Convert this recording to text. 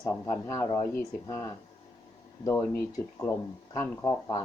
2525 โดยมีจุดกลมคั่นข้อความ